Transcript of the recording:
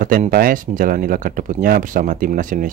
Maarten Paes menjalani laga debutnya bersama timnas Indonesia.